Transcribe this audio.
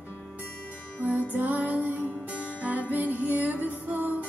Well, darling, I've been here before.